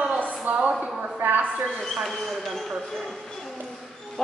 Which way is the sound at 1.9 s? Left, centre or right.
Centre.